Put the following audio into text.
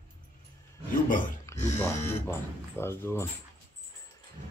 Ljuban. Ljuban, Ljuban, pardon.